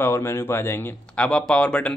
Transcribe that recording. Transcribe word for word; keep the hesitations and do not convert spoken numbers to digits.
Power menu पर आ जाएंगे। अब आप पावर बटन।